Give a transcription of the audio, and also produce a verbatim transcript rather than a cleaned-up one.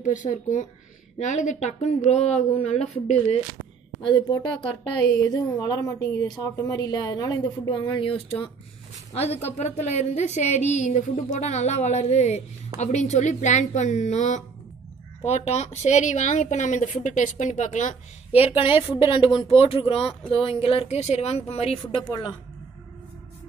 பெருசாக இருக்கும். அதனால இது டக்குன்னு க்ரோ ஆகும். நல்ல ஃபுட்டு இது. அது போட்டால் கரெக்டாக எதுவும் வளர மாட்டேங்குது, சாப்பிட்ட மாதிரி இல்லை. அதனால் இந்த ஃபுட்டு வாங்கலாம்னு யோசித்தோம். அதுக்கப்புறத்துல இருந்து சரி இந்த ஃபுட்டு போட்டால் நல்லா வளருது அப்படின்னு சொல்லி பிளான் பண்ணோம், போட்டோம். சரி வாங்க இப்போ நம்ம இந்த ஃபுட்டு டெஸ்ட் பண்ணி பார்க்கலாம். ஏற்கனவே ஃபுட்டு ரெண்டு மூணு போட்டிருக்கிறோம். இதோ இங்கெல்லாம் இருக்குது. சரி வாங்க இப்போ மாதிரி ஃபுட்டை போடலாம்.